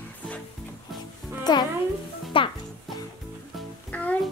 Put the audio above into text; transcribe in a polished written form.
Так.